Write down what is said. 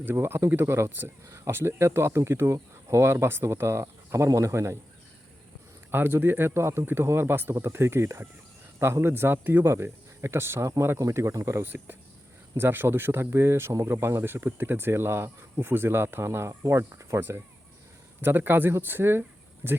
যেভাবে আতঙ্কিত করা হচ্ছে, আসলে এত আতঙ্কিত হওয়ার বাস্তবতা আমার মনে হয় নাই। আর যদি এত আতঙ্কিত হওয়ার বাস্তবতা থেকেই থাকে, তাহলে জাতীয়ভাবে একটা সাপ মারা কমিটি গঠন করা উচিত, যার সদস্য থাকবে সমগ্র বাংলাদেশের প্রত্যেকটা জেলা, উপজেলা, থানা, ওয়ার্ড পর্যায়ে, যাদের কাজই হচ্ছে যে।